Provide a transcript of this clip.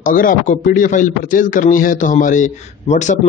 अगर आपको PDF file purchase करनी है तो हमारे व्हाट्सएप।